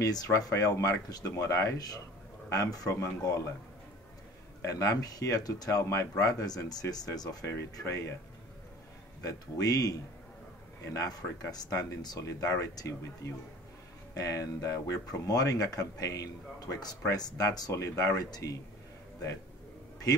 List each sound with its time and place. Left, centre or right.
0.0 s speech: left
4.6 s speech: left
9.2 s speech: left